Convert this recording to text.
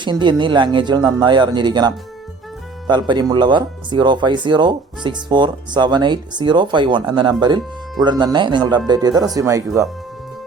ഹിന്ദി എന്നീ ലാംഗ്വേജുകൾ നന്നായി അറിഞ്ഞിരിക്കണം. താല്പര്യമുള്ളവർ 0506478051 എന്ന നമ്പറിൽ ഉടൻ തന്നെ നിങ്ങളുടെ അപ്ഡേറ്റ് ചെയ്ത റെസ്യൂം അയക്കുക.